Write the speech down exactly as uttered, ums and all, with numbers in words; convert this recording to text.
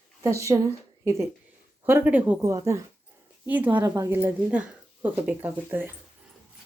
ದರ್ಶನ ಇದೆ. ಹೊರಗಡೆ ಹೋಗುವಾಗ ಈ ದ್ವಾರ ಬಾಗಿಲದಿಂದ ಹೋಗಬೇಕಾಗುತ್ತದೆ.